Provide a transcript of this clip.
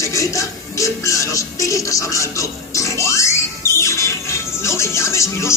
¿Secreta? ¿Qué planos? ¿De qué estás hablando? No me llames.